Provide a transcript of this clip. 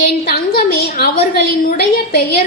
என் தங்கமே, அவர்களினுடைய பெயர்.